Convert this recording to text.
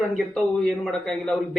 ಹಂಗಿರ್ತಾವು, ಏನ್ ಮಾಡಕ್ಕಾಗಿಲ್ಲ ಅವ್ರಿಗೆ.